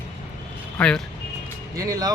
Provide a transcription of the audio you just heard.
ಹಾಂ. ಏನಿಲ್ಲ.